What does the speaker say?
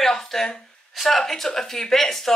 Often. So I picked up a few bits.